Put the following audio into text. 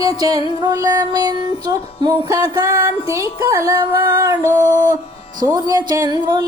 చంద్రుల మించు ముఖకాంతి కలవాడు, సూర్యచంద్రుల.